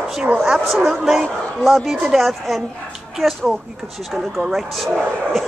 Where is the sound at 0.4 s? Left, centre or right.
Centre.